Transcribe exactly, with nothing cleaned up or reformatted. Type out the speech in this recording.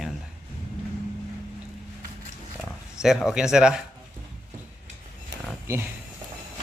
Yan. So, sir, okay na sir ah. Okay.